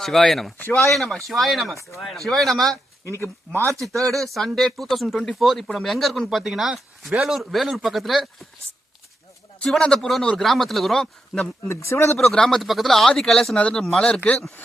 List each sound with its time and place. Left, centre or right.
0.0 s speech: centre
0.6 s speech: left
0.9 s speech: centre
3.0 s speech: left
4.0 s speech: centre
9.6 s speech: centre
11.3 s speech: centre
11.7 s speech: left
12.2 s speech: centre